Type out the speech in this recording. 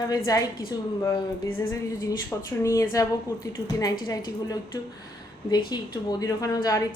যাই, কিছু বিজনেসের কিছু জিনিসপত্র নিয়ে যাব, কুর্তি টুর্তি নাইটি টাইটিগুলো একটু দেখি, একটু বৌদির ওখানেও যাওয়ার।